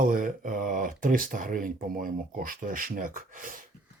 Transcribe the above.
300 гривень, по-моєму, коштує шнек.